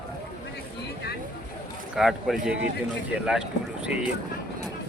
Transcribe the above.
ઘાટ પર જે વિધિનું જે લાસ્ટ ઓલું છે એ.